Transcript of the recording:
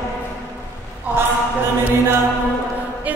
Adamirina.